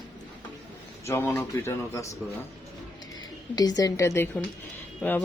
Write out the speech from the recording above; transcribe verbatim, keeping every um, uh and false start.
জমানো পিটানো কাজ করা। ডিজাইনটা দেখুন।